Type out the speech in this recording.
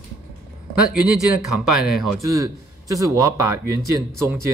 那元件间的 combine 呢？哈，就是我要把元件中间。